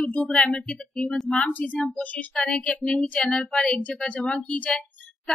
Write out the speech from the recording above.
Urdu grammar की तकरीबन तमाम चीज़ें हम कोशिश करें कि अपने ही चैनल पर एक जगह जमा की जाए।